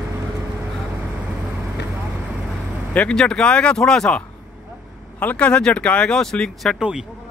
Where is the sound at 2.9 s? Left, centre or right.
Centre.